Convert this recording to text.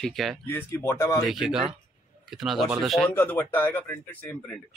ठीक है, ये इसकी बॉटम आ गई देखिएगा कितना जबरदस्त है। का दुपट्टा आएगा printed, same print.